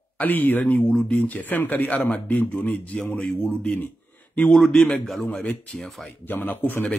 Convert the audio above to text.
Hali i yɛrɛ n'i woloden cɛ, fɛn min ka di hadamaden jɔnnen ye diɲɛ kɔnɔ, i woloden de. N'i woloden bɛ nkalon kan, i bɛ tiɲɛ f'a ye. Jamana ko fɛnɛ bɛ.